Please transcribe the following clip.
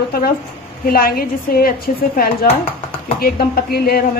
तरफ हिलाएंगे जिससे ये अच्छे से फैल जाए, क्योंकि एकदम पतली लेयर हमें।